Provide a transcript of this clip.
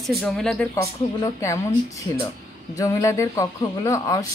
জমিলাদের কক্ষগুলো কেমন ছিল? জমিলাদের কক্ষগুলো।